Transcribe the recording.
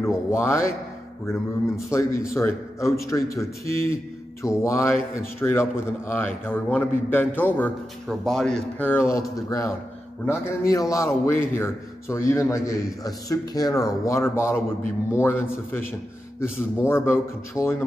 Into a Y. We're gonna move them in slightly, sorry, out straight to a T, to a Y, and straight up with an I. Now we wanna be bent over so our body is parallel to the ground. We're not gonna need a lot of weight here, so even like a soup can or a water bottle would be more than sufficient. This is more about controlling the